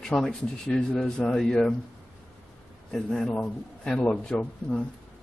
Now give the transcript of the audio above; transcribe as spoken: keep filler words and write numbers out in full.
Electronics and just use it as a um, as an analog analog job, you know.